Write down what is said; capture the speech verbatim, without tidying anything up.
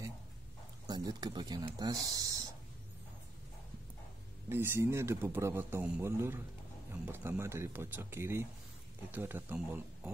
Lanjut ke bagian atas. Di sini ada beberapa tombol lur. Yang pertama dari pojok kiri itu ada tombol.